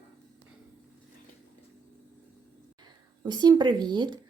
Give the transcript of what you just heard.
Усім привіт!